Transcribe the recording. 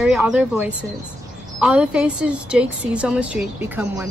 All their voices. All the faces Jake sees on the street become one.